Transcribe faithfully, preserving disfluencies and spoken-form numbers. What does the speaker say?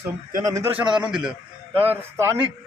त्यांना निदर्शनात आणून दिलं तर स्थानिक.